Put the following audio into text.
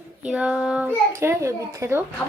이렇게 여기 밑에도.